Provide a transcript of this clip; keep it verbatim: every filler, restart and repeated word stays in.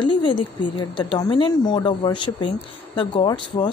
Early Vedic period, the dominant mode of worshipping the gods was